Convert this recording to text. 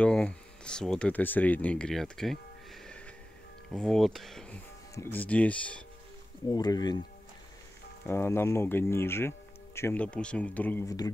С вот этой средней грядкой. Вот здесь уровень намного ниже, чем, допустим, в других.